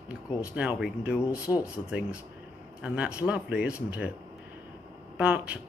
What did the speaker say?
Of course, now we can do all sorts of things, and that's lovely, isn't it? But